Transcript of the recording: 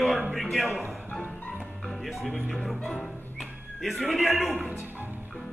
Бригелла, если вы мне друг, если вы меня любите,